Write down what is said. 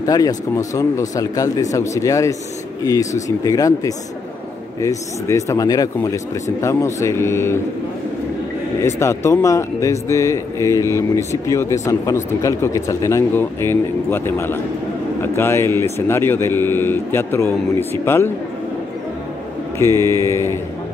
Como son los alcaldes auxiliares y sus integrantes. Es de esta manera como les presentamos esta toma desde el municipio de San Juan Ostuncalco, Quetzaltenango, en Guatemala. Acá el escenario del Teatro Municipal, que